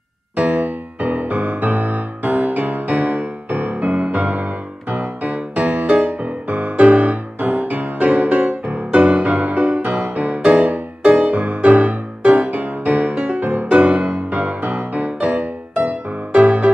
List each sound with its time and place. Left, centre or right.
0.4 s music: right